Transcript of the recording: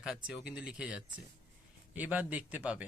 দেখাচ্ছে, ও কিন্তু লিখে যাচ্ছে। এবার দেখতে পাবে।